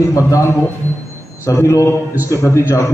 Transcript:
मतदान हो, सभी लोग इसके प्रति जागरूक।